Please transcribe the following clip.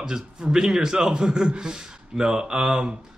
Just for being yourself. No.